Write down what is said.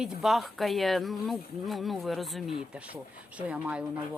Бахкає, ну, ви розумієте, що я маю на увазі.